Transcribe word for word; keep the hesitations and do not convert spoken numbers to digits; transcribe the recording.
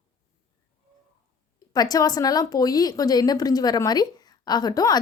பச்சை வாசனைலாம் போய் கொஞ்சம் எண்ணெய் பிரிஞ்சு வர மாதிரி ஆகட்டும்.